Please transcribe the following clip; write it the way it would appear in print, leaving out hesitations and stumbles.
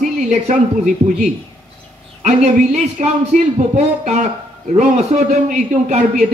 Election pusi puji. Anke village council pupo ka rong aso atum itum Karbi atum.